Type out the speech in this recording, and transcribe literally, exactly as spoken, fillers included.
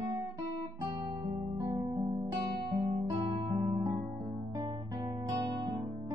(no speech)